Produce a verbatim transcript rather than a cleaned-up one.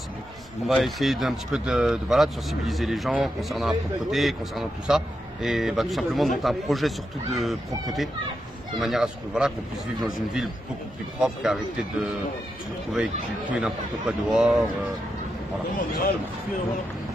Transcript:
On va essayer d'un petit peu de, de, voilà, de sensibiliser les gens concernant la propreté, concernant tout ça, et bah, tout simplement de monter un projet surtout de propreté, de manière à ce que voilà, qu'on puisse vivre dans une ville beaucoup plus propre et arrêter de se retrouver avec du tout et n'importe quoi dehors. Euh, voilà, tout simplement.